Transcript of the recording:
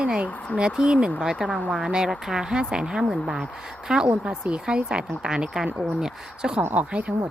ในเนื้อที่ 100 ตารางวาในราคา 550,000 บาท ค่าโอนภาษีค่าใช้จ่ายต่างๆ ในการโอนเนี่ยเจ้าของออกให้ทั้งหมด